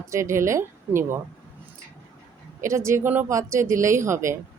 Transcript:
ঢেলে নিব। এটা যে কোনো পাত্রে দিলেই হবে।